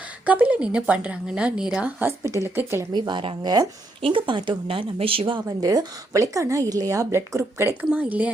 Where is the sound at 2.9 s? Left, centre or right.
Right.